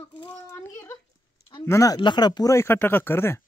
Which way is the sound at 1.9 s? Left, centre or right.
Left.